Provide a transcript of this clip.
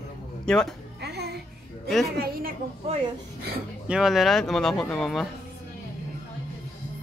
Lleva. Ajá, una gallina con pollos. Llévale toma la foto, mamá.